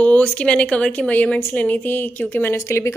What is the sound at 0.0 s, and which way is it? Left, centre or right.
A woman's voice, left.